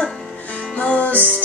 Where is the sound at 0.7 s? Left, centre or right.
Left.